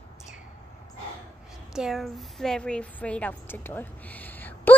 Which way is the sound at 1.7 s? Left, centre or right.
Centre.